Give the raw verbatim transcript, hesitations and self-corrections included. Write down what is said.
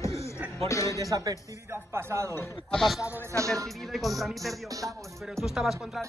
Porque de desapercibido has pasado. Ha pasado desapercibido y contra mí perdió octavos, pero tú estabas contra el